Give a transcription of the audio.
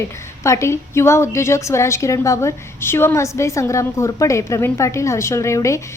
पाटील, युवा उद्योजक स्वराज किरण बाबर, शिवम हसबे, संग्राम घोरपडे, प्रवीण पाटील, हर्षल रेवडे.